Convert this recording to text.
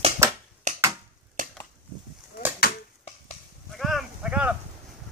I got him! I got him!